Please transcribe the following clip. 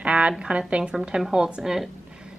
Ad kind of thing from Tim Holtz, and it